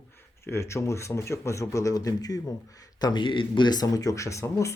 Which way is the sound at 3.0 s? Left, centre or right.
Left.